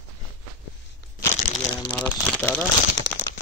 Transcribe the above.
ये है हमारा सितारा।